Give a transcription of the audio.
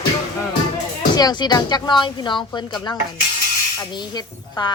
เสียงสีดังจักหน้อยพี่น้องเพิ่นกำลังอันนี้เฮ็ดปลา